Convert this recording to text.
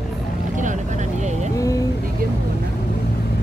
Lakini inaonekana ni yeye. Ndingĩmuona.